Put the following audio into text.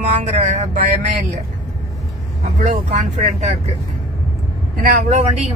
வாங்குற பயமே இல்லை, அவ்வளோ கான்ஃபிடென்ட்டா இருக்கு. ஏன்னா அவ்வளோ வண்டி.